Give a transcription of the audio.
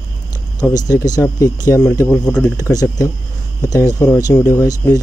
तो आप इस तरीके से आप एक या multiple photo delete कर सकते हो। तो thanks for watching video guys, please.